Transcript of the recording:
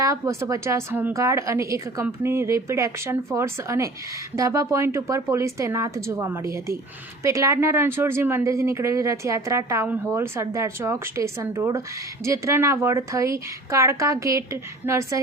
250 home guard અને એક કંપનીની rapid action force અને ધાબા પોઈન્ટ ઉપર પોલીસ તૈનાત જોવા મળી હતી. પેટલાદના રણછોડજી મંદિરથી નીકળેલી રથયાત્રા ટાઉન હોલ, સરદાર ચોક, સ્ટેશન રોડ, જેતરના વડ થઈ કાળકા ગેટ, નર્સરી.